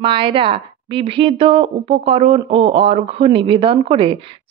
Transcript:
মায়েরা বিবিধ উপকরণ ও অর্ঘ্য নিবেদন করে।